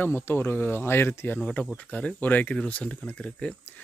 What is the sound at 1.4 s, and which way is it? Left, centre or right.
Speech, centre.